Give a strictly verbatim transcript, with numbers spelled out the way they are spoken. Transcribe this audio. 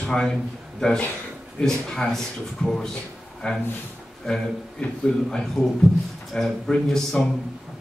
Time that is past, of course, and uh, it will, I hope, uh, bring you some.